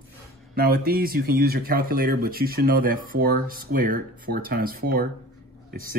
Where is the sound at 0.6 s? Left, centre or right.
Right.